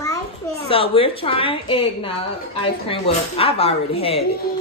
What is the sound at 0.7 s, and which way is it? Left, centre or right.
A woman's voice, centre.